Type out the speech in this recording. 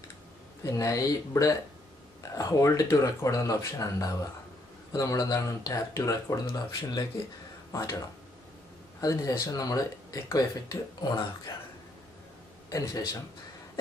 പിന്നെ ഈ ഇവിടെ hold to record എന്നുള്ള ഓപ്ഷനാണ് ഉണ്ടാവുക. അപ്പോൾ നമ്മളെന്താണ് tap to record എന്നുള്ള ഓപ്ഷനിലേക്ക് മാറ്റണം. അതിനുശേഷം നമ്മൾ echo effect on ആക്കുകയാണ്. അതിനുശേഷം.